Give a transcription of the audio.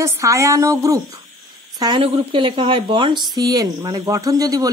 Cyano group, cyano গ্রুপকে লেখা হয় বন্ড CN, মানে গঠন যদি বলি।